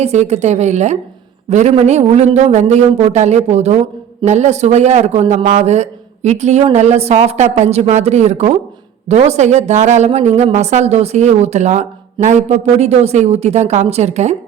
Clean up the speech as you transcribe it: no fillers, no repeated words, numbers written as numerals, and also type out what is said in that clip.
சேர்க்க தேவையில்லை. வெறுமனே உளுந்தும் வெந்தயம் போட்டாலே போதும். நல்ல சுவையாக இருக்கும் இந்த மாவு. இட்லியும் நல்ல சாஃப்டாக பஞ்சு மாதிரி இருக்கும். தோசையை தாராளமாக நீங்கள் மசால் தோசையே ஊற்றலாம். நான் இப்போ பொடி தோசையை ஊற்றி தான் காமிச்சிருக்கேன்.